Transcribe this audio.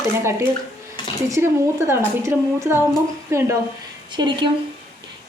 ഞാൻ കട്ട് ചെയ്ത് ഇച്ചിരി മൂത്തതാണ്. അപ്പോൾ ഇച്ചിരി മൂത്തതാവുമ്പം ഇത് കണ്ടോ, ശരിക്കും.